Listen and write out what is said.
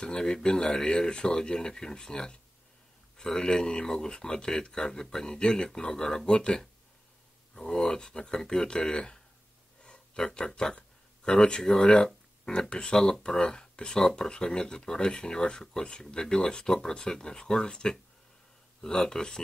На вебинаре я решил отдельный фильм снять. К сожалению, не могу смотреть каждый понедельник, много работы. Вот, на компьютере. Так. Короче говоря, писала про свой метод выращивания ваших косточек. Добилась стопроцентной схожести. Завтра с